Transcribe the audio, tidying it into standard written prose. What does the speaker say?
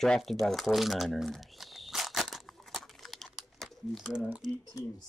Drafted by the 49ers. He's been on 8 teams.